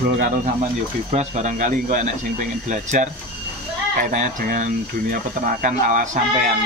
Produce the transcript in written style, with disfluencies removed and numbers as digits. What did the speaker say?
Ngobrol karo sampean yo bebas, barangkali engko enek sing pengen belajar kaitannya dengan dunia peternakan ala sampean.